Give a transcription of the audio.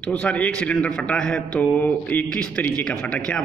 तो सर एक सिलेंडर फटा है, तो ये किस तरीके का फटा, क्या?